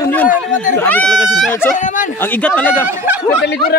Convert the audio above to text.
Yun. Grabe talaga si Sarge. Oh. Ang igat talaga.